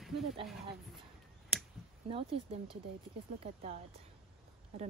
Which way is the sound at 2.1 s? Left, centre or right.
Centre.